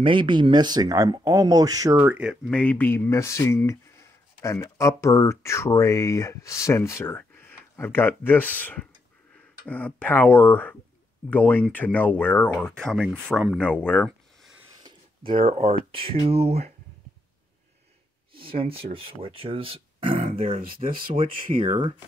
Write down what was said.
May be missing. I'm almost sure it may be missing an upper tray sensor. I've got this power going to nowhere or coming from nowhere. There are two sensor switches. There's this switch here.